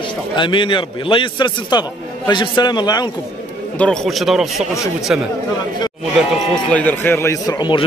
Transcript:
امين يا ربي. الله ييسر السي مصطفى، الله يجيب السلامة، الله يعاونكم. ندوروا الخوت شي دوره في السوق ونشوفوا الثمن. اللهم بارك الخوت، الله يدير خير، الله ييسر أمور.